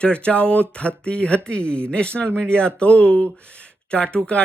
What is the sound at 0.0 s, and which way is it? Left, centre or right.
Speech, left.